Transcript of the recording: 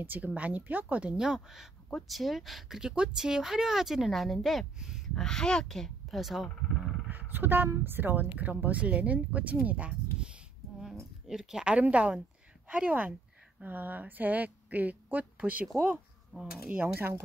지금 많이 피었거든요. 꽃을 그렇게 꽃이 화려하지는 않은데 하얗게 펴서 소담스러운 그런 멋을 내는 꽃입니다. 이렇게 아름다운 화려한 색의 꽃 보시고 이 영상.